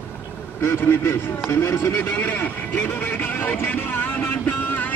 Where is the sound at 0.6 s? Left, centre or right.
Left.